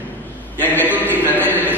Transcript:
E anche tutti i fratelli e le